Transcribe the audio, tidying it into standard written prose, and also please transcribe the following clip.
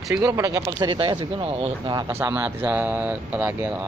Siguro pag nagkapagsalita yan, siguro nakakasama natin sa palagi.